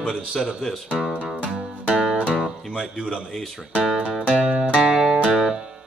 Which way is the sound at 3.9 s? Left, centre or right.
Right.